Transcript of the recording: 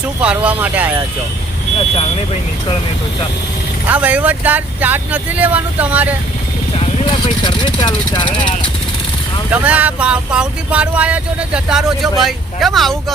શું ફાડવા માટે આવ્યા છો? ચાલને ભાઈ, નીકળ ને તો ચાલ. આ વહીવટદાર ચાર્જ નથી લેવાનું તમારે? ચાલને લા ભાઈ, કરને ચાલુ, ચાલને. તમે આ પાવતી ફાડવા આવ્યા છો ને જતા રહો છો ભાઈ, કેમ આવું કરો?